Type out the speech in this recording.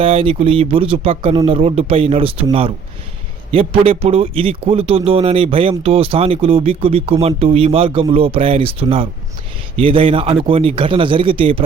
ప్రయాణికులు ఈ బురుజు పక్కనున్న రోడ్డుపై నడుస్తున్నారు. ఎప్పుడెప్పుడు ఇది కూలుతుందోనని భయంతో స్థానికులు బిక్కుబిక్కుమంటూ ఈ మార్గంలో ప్రయాణిస్తున్నారు. ఏదైనా అనుకోని ఘటన జరిగితే.